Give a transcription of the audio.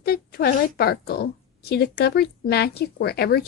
To Twilight Sparkle, she discovered magic wherever.